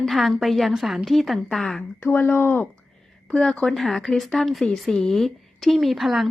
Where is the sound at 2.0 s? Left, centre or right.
Left.